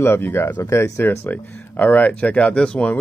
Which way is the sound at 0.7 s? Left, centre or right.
Left.